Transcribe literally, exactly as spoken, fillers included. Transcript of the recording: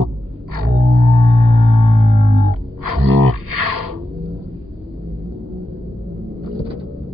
(no speech)